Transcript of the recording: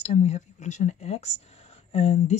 Time we have EvolutionX, and this